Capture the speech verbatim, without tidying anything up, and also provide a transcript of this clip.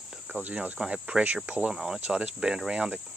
because, you know, it's gonna have pressure pulling on it, so I just bent it around the